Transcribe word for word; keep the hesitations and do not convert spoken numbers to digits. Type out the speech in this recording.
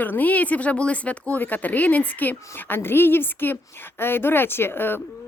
Вечорниці вже були святкові, Катерининські, Андріївські. Е, До речі, е,